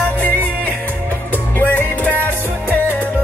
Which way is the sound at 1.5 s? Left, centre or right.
Left.